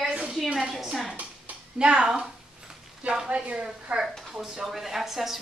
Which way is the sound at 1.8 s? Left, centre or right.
Centre.